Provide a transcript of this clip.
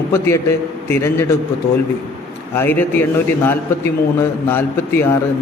38 തിരഞ്ഞെടുപ്പ് തോൽവി. 1843, 46.